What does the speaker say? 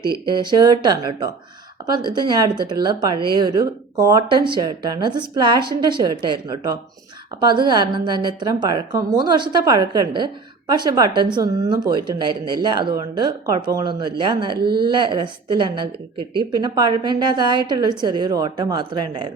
ഷർട്ടാണ് കേട്ടോ. അപ്പോൾ ഇത് ഞാൻ എടുത്തിട്ടുള്ള പഴയ ഒരു കോട്ടൺ ഷർട്ടാണ്. ഇത് സ്പ്ലാഷിന്റെ ഷർട്ടായിരുന്നു കേട്ടോ. അപ്പോൾ അത് കാരണം തന്നെ ഇത്രയും പഴക്കം, 3 വർഷത്തെ പഴക്കമുണ്ട്. പക്ഷേ ബട്ടൺസ് ഒന്നും പോയിട്ടുണ്ടായിരുന്നില്ല. അതുകൊണ്ട് കുഴപ്പങ്ങളൊന്നുമില്ല, നല്ല രസത്തിൽ തന്നെ കിട്ടി. പിന്നെ പഴമേന്റേതായിട്ടുള്ളൊരു ചെറിയൊരു ഓട്ടം മാത്രമേ ഉണ്ടായിരുന്നു.